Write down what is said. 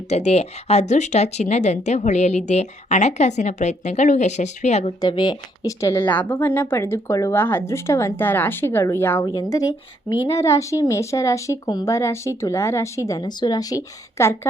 ಅದೃಷ್ಟ ಚಿನ್ನದಂತೆ ಹೊಳೆಯಲಿದೆ. ಹಣಕಾಸಿನ ಪ್ರಯತ್ನಗಳು ಯಶಸ್ವಿಯಾಗುತ್ತವೆ. ಇಷ್ಟೆಲ್ಲ ಲಾಭವನ್ನು ಪಡೆದುಕೊಳ್ಳುವ ಅದೃಷ್ಟವಂತ ರಾಶಿಗಳು ಯಾವುವು ಎಂದರೆ ಮೀನರಾಶಿ, ಮೇಷರಾಶಿ, ಕುಂಭರಾಶಿ, ತುಲಾರಾಶಿ, ಧನಸ್ಸು ರಾಶಿ, ಕರ್ಕ.